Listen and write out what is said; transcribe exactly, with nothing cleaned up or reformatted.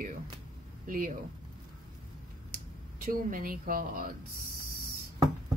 You, Leo. Too many cards.